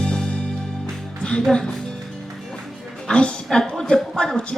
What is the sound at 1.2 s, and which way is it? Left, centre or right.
Music, left.